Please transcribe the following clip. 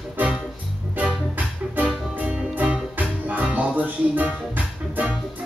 My mother, she.